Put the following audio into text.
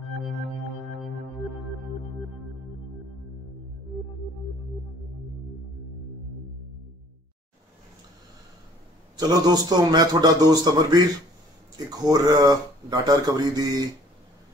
چلو دوستو، میں تہاڈا دوست امرویر اک ہور ڈیٹا ریکوری دی۔